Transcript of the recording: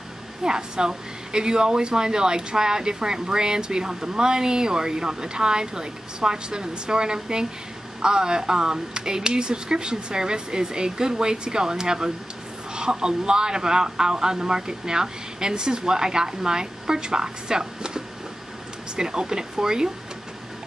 Yeah, so if you always wanted to like try out different brands but you don't have the money or you don't have the time to like swatch them in the store and everything, a beauty subscription service is a good way to go, and they have a lot of out on the market now, and this is what I got in my Birchbox. So I'm just going to open it for you.